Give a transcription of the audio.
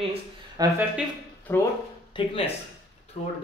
Means effective throat thickness, throat.